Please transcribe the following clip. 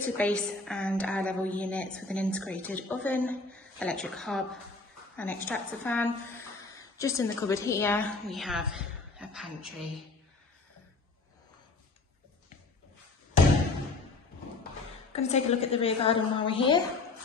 Base and eye level units with an integrated oven, electric hob and extractor fan. Just in the cupboard here we have a pantry. I'm going to take a look at the rear garden while we're here.